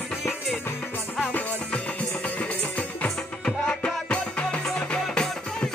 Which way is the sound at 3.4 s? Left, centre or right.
Centre.